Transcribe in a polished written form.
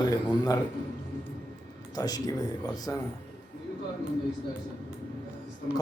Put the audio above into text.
Bunlar taş gibi baksana. Uyu karnında istersen.